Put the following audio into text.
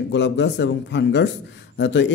গোলাপ গাছ এবং ফান গাছ। তো।